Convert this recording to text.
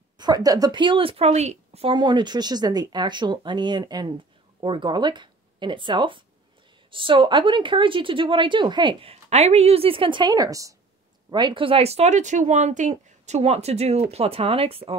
The peel is probably far more nutritious than the actual onion and or garlic in itself. So I would encourage you to do what I do. Hey, I reuse these containers, right? Because I started to want to do Platonics.